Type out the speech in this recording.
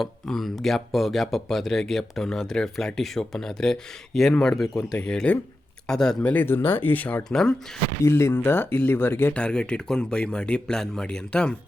Gap up ಆದರೆ, gap down ಆದರೆ, ಫ್ಲ್ಯಾಟಿಶ್ open ಆದರೆ ಏನು ಮಾಡಬೇಕು ಅಂತ ಹೇಳಿ, ಅದಾದಮೇಲೆ ಇದನ್ನು ಈ ಶಾರ್ಟ್ನ ಇಲ್ಲಿಂದ ಇಲ್ಲಿವರೆಗೆ ಟಾರ್ಗೆಟ್ ಇಟ್ಕೊಂಡು ಬೈ ಮಾಡಿ, ಪ್ಲ್ಯಾನ್ ಮಾಡಿ ಅಂತ.